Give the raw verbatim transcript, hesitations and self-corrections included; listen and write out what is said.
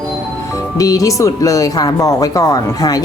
ดีที่สุดเลยค่ะ บอกไว้ก่อนหา